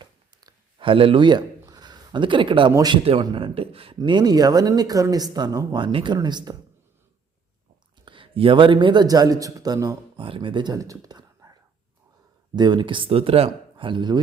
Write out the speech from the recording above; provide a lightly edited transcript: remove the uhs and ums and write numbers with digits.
హల్లెలూయా. అందుకని ఇక్కడ మోషేతో ఏమంటున్నాడంటే, నేను ఎవరిని కరుణిస్తానో వాడిని కరుణిస్తాను, ఎవరి మీద జాలి చూపుతానో వారి మీదే జాలి చూపుతాను అన్నాడు. దేవునికి స్తోత్రం. హల్లెలూయా.